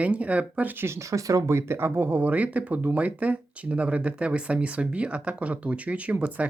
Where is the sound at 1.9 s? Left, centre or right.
Right.